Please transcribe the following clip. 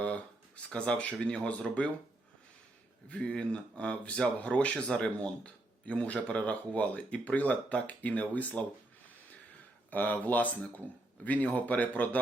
Сказав, що він його зробив. Він взяв гроші за ремонт, йому вже перерахували, і прилад так і не вислав власнику. Він його перепродав.